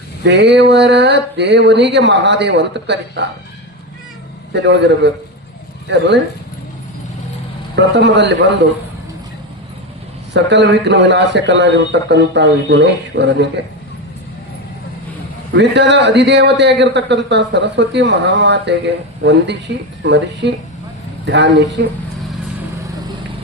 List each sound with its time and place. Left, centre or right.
0.3 s a man's voice: right
4.5 s a man's voice: right
7.8 s a man's voice: right
10.3 s a man's voice: right
15.5 s a man's voice: right